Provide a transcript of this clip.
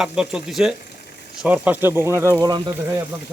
7 বার চলতেছে। সর ফার্স্টে বগনাটার ওলানটা দেখাই আপনাদের।